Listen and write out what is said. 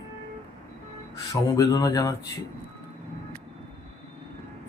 সমবেদনা জানাচ্ছি।